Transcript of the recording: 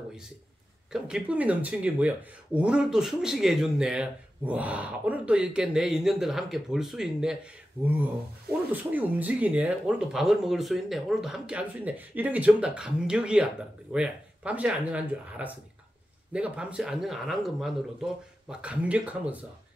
있어요. 그럼 기쁨이 넘치는 게 뭐예요? 오늘도 숨쉬게 해줬네. 와, 오늘도 이렇게 내 인연들 함께 볼 수 있네. 우와, 오늘도 손이 움직이네. 오늘도 밥을 먹을 수 있네. 오늘도 함께 할 수 있네. 이런 게 전부 다 감격이야 한다는 거예요. 왜? 밤새 안녕한 줄 알았으니까. 내가 밤새 안녕 안 한 것만으로도 막 감격하면서.